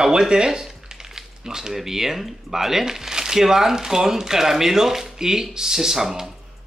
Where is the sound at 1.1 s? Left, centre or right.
Centre.